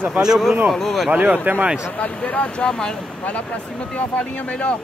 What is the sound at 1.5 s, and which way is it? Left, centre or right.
Speech, right.